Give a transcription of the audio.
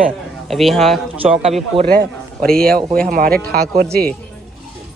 अभी यहाँ चौक अभी पूर रहे हैं और ये हुए हमारे ठाकुर जी।